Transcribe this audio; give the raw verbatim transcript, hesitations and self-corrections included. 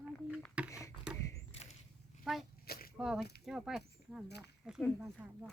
ไป พ่อเจ้าไปนั่นบ่ไปที่บ้านขาดบ่